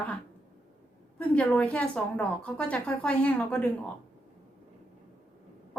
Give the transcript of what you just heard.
ค่ะ เพิ่งจะโรยแค่2 ดอกเขาก็จะค่อยๆแห้งเราก็ดึงออก